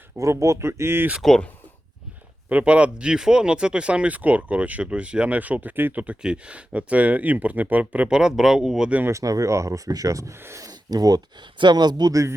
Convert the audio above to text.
В роботу і Скор. Препарат Діфо, але це той самий Скор. Коротше. Тобто я знайшов такий, то такий. Це імпортний препарат, брав у Вадим Вишневий Агро свій час. Вот. Це в нас буде.